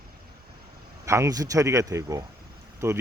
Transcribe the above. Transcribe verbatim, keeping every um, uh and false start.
방수 처리가 되고 또.